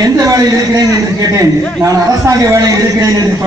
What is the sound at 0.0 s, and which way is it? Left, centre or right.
A man's voice, right.